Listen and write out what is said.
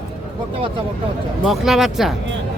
বকনা বাচ্চা।